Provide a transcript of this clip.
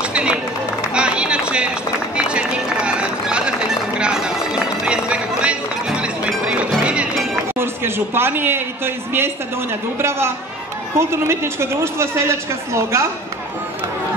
A inače, što se tiče njihova skladateljskog rada, odnosno prije svega plesnog, imali smo ih prigodu vidjeti. Međimurske županije i to iz mjesta Donja Dubrava, Kulturno-umjetničko društvo Seljačka sloga.